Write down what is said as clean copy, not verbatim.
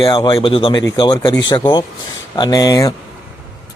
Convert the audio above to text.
ગયા હોય એ બધું તમે રિકવર કરી શકો અને.